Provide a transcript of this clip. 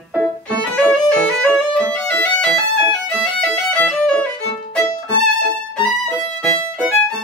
(no speech)